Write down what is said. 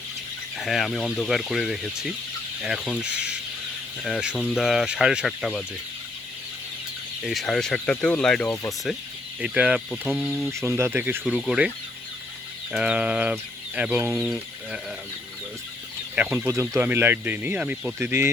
হ্যাঁ, আমি অন্ধকার করে রেখেছি। এখন সন্ধ্যা 7:30 বাজে। এই 7:30টাতেও লাইট অফ আছে। এটা প্রথম সন্ধ্যা থেকে শুরু করে এবং এখন পর্যন্ত আমি লাইট দিইনি। আমি প্রতিদিন।